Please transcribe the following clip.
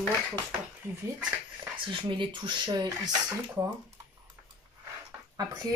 Moi, transport plus vite si je mets les touches ici, quoi. Après,